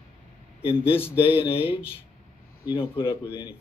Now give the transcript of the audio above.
In this day and age, you don't put up with anything.